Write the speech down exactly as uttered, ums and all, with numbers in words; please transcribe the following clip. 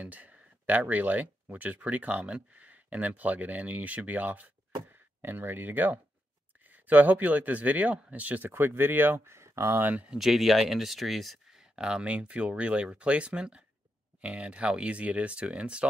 That relay, which is pretty common, and then plug it in, and you should be off and ready to go. So I hope you liked this video. It's just a quick video on J D I Industries uh, main fuel relay replacement and how easy it is to install.